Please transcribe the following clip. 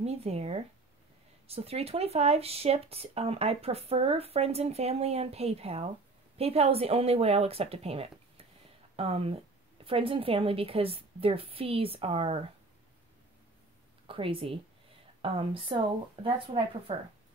Me there. So $3.25 shipped. I prefer friends and family on PayPal. PayPal is the only way I'll accept a payment. Friends and family, because their fees are crazy. So that's what I prefer.